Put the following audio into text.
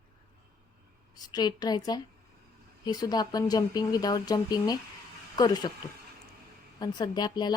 Straight राहायचं आहे. हे सुद्धा आपण जम्पिंग विदाऊट जम्पिंगने करू शकतो, पण सध्या आपल्याला.